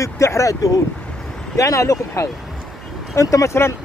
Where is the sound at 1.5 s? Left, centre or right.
Left.